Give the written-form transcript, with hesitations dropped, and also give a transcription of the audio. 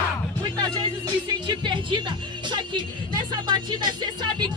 Muitas vezes me senti perdida, só que nessa batida cê sabe.